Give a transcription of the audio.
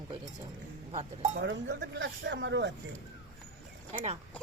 করেছে ভাতের। গরম জল তো লাগছে, আমারও আছে। তাই না?